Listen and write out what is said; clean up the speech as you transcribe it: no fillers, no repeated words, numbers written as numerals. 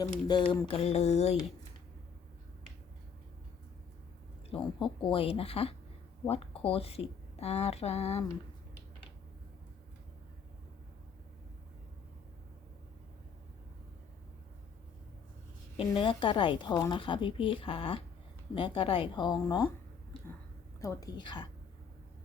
เดิมๆกันเลย หลวงพ่อกวยนะคะ วัดโคสิตาราม เป็นเนื้อกระไหลทองนะคะพี่ๆค่ะ เนื้อกระไหลทองเนาะ โทษทีค่ะ